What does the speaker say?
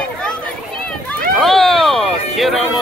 Oh, kid almost.